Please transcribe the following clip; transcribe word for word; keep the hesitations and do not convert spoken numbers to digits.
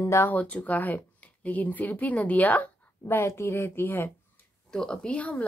गंदा हो चुका है, लेकिन फिर भी नदियाँ बहती रहती है। तो अभी हम।